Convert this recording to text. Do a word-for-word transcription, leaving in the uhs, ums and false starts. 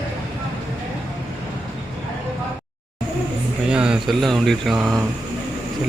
பையன் செல்லை நோண்டிட்டு இருக்கான்.